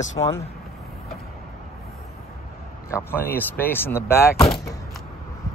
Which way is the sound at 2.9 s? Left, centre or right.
Centre.